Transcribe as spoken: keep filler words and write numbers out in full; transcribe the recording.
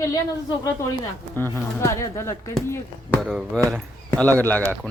લે ને તો છોકરો તોડી નાખે. હમ હમ. તો અરે અધર લટકાઈ દઈએ. બરોબર, અલગ જ લાગે આખું.